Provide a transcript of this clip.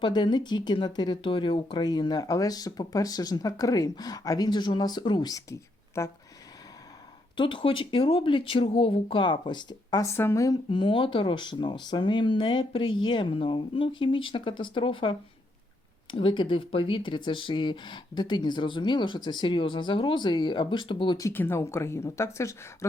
Впаде не тільки на територію України, але ж, по-перше, ж на Крим, а він же ж у нас руський. Так? Тут хоч і роблять чергову капость, а самим моторошно, самим неприємно. Ну, хімічна катастрофа, викиди в повітря, це ж і дитині зрозуміло, що це серйозна загроза, і аби ж то було тільки на Україну. Так, це ж.